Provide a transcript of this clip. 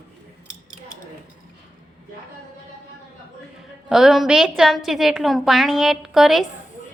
હવે હું 2 ચમચી જેટલું પાણી એડ કરીશ.